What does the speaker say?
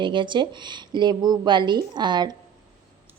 গেছে লেবু বালি আর।